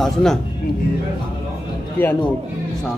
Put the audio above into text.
Asuna. Kia nu sa.